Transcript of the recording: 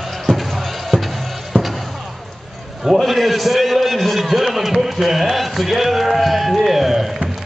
What do you say, ladies and gentlemen? Put your hands together right here.